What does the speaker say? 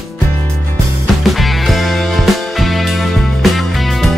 (no speech)